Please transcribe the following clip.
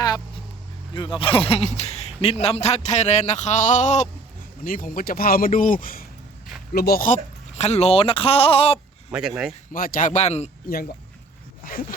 ครับ อยู่กับผม นิดน้ำทักไทยแลนด์นะครับ วันนี้ผมก็จะพามาดูโรบอคอปคันโหลนะครับ มาจากไหน มาจากบ้านยังก็